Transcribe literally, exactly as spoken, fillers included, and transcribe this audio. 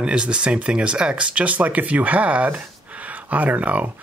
is the same thing as x, just like if you had, I don't know,